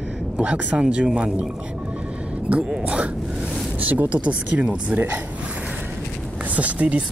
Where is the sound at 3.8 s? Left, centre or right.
Right.